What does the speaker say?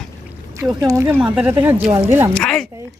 চোখে মুখে মাথাটাতে সব জল দিলাম।